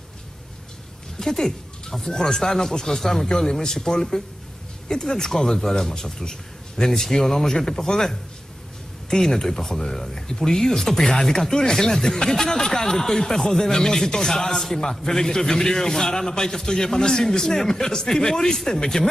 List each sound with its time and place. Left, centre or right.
1.2 s speech: centre
2.0 s speech: left
2.4 s a man's voice: centre